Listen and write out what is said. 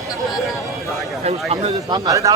সামনে।